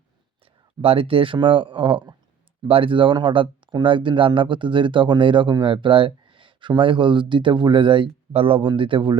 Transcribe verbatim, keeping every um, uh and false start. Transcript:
বাড়িতে এ সময় বাড়িতে যখন হঠাৎ কোনো একদিন রান্না করতে ধরি তখন এইরকমই হয়, প্রায় সময় হলুদ দিতে ভুলে যাই বা লবণ দিতে ভুলে।